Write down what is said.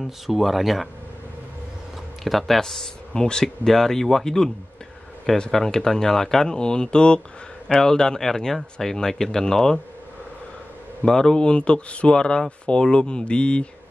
Suaranya. Kita tes musik dari Wahidun. Oke, sekarang kita nyalakan untuk L dan R-nya, saya naikin ke 0. Baru untuk suara volume di